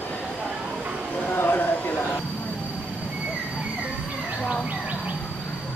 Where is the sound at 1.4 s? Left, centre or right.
Left.